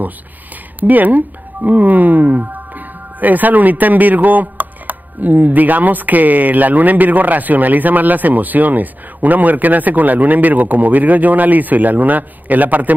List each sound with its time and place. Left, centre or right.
0.7 s speech: right